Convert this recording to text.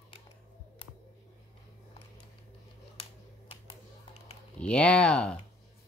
Yeah.